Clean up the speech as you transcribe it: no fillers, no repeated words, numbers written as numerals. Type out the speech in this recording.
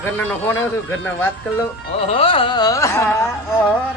ઘરના ફોન આવ્યો છે, ઘરના વાત કરી લઉં. ઓહો. હા, ઓહો.